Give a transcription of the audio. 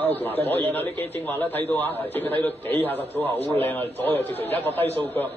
嗱，果然啊，呢幾正話咧睇到啊，正睇到幾下個組合好靚啊，左右直頭一個低掃腳。